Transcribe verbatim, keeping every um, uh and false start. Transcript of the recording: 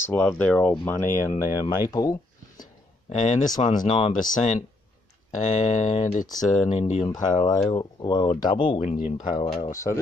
Love their old money and their maple. And this one's nine percent, and it's an Indian Pale Ale, well, a double Indian Pale Ale. So